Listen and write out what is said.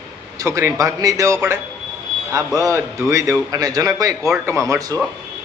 છોકરીને ભાગ નહીં દેવો પડે? આ બધુંય દેવું. અને જનકભાઈ, કોર્ટમાં મળશું હો.